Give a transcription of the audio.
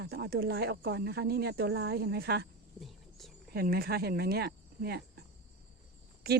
ต้องเอาตัวร้ายออกก่อนนะคะ นี่เนี่ยตัวร้ายเห็นไหมคะ นี่มันกิน เห็นไหมคะ เห็นไหมเนี่ย เนี่ย กิน